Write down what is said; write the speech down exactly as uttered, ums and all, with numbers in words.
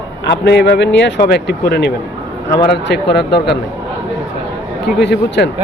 আপনি এভাবে নিয়ে সব অ্যাক্টিভ করে নেবেন, আমার আর চেক করার দরকার নেই। কি কইছি বুঝছেন?